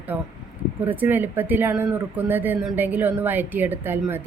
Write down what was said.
കേട്ടോ. കുറച്ച് വലുപ്പത്തിലാണ് നുറുക്കുന്നതെന്നുണ്ടെങ്കിൽ ഒന്ന് വഴറ്റിയെടുത്താൽ മതി.